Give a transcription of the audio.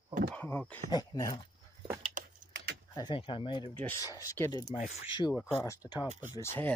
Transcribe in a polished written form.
Okay, now I think I might have just skidded my shoe across the top of his head.